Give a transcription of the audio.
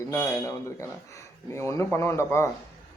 என்ன வந்திருக்கேன்னா, நீ ஒன்றும் பண்ண வேண்டாப்பா.